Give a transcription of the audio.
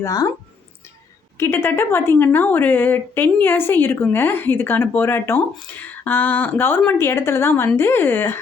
தான். கிட்டத்தட்ட பார்த்திங்கன்னா ஒரு 10 இயர்ஸே இருக்குங்க இதுக்கான போராட்டம். கவர்மெண்ட் இடத்துல தான் வந்து.